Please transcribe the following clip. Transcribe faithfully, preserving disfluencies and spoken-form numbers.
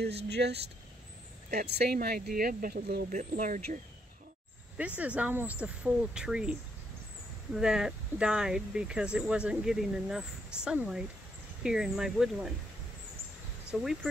Is just that same idea, but a little bit larger. This is almost a full tree that died because it wasn't getting enough sunlight here in my woodland. So we